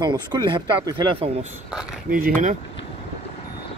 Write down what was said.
ونص، كلها بتعطي 3.5. نيجي هنا.